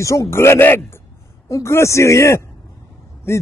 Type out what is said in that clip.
Se yon gran nèg, yon gran Siryen.